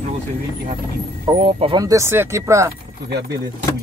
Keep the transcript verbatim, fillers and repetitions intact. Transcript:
Pra você vir aqui rapidinho. Opa, vamos descer aqui pra... Tu ver a beleza.